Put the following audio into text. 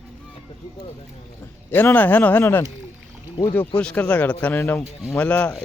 এনো না, হেন হেন নেন, ওই যে পরিষ্কার জায়গাটা, কারণ এটা ময়লা।